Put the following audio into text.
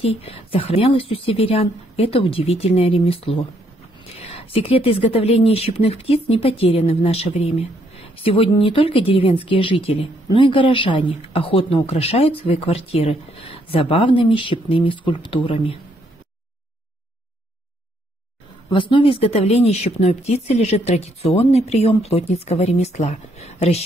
Сохранялось у северян это удивительное ремесло. Секреты изготовления щипных птиц не потеряны в наше время. Сегодня не только деревенские жители, но и горожане охотно украшают свои квартиры забавными щипными скульптурами. В основе изготовления щипной птицы лежит традиционный прием плотницкого ремесла.